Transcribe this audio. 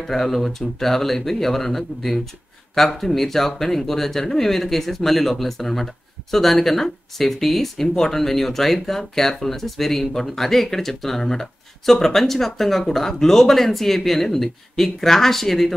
Travel అవ్వచ్చు, travel అయిపోయి ఎవరన్నా గుద్దేయచ్చు. కాకపోతే మీరు చావకపోయినా ఇంకోరు చచ్చారంటే మీ మీద కేసెస్ మళ్ళీ లోపలేస్తారనమాట. సో దానికన్నా safety is important when you drive car, carefulness is very important. అదే ఇక్కడ చెప్తున్నారు అనమాట. సో ప్రపంచవ్యాప్తంగా కూడా గ్లోబల్ NCAP అనేది ఉంది. ఈ క్రాష్ ఏదైతే